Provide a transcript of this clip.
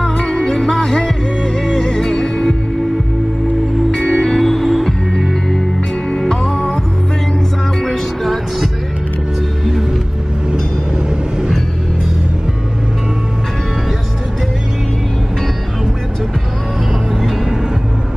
In my head, all the things I wished I'd said to you. Yesterday I went to call you.